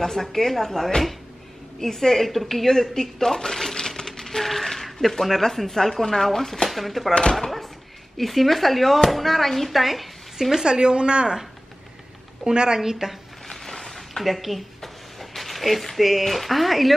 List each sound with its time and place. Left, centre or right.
0.0 s speech: centre
3.8 s a sound: centre
4.4 s speech: centre
6.7 s speech: centre
8.2 s speech: centre
10.6 s speech: right
12.4 s a woman's voice: right
13.5 s a sound: centre
14.2 s speech: centre